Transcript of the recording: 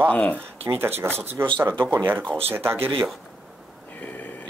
君たちが卒業したらどこにあるか教えてあげるよ。